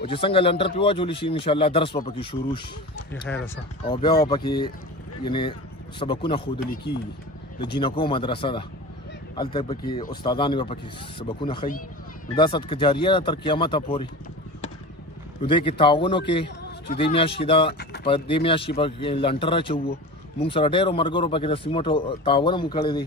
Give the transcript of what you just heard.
او چې څنګه لنټر پې واچول شي، ان شاء الله درس به پکې شروع شي. خیر سه. او بیا به پکې یعنی سبقونه ښودل کېږي. د جینکو مدرسه ده، هلته پکې استادان به پکې سبقونه ښیي. نو دا صدقه جاریه ده تر قیامته پورې. نو دې کې تعاون وکړي چې دې میاشت کې دا په دې میاشت کې پکې لنټر اچوو. مونږ سره ډېرو ملګرو پکې د سیمټو تعاون هم کړی دی.